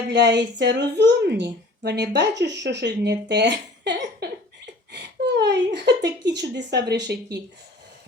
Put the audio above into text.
Виявляються розумні, вони бачать, що щось не те. Ой, такі чудеса в решеті.